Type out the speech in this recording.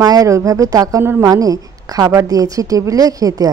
মায়ের ওইভাবে তাকানোর মানে খাবার দিয়েছি টেবিলে, খেতে।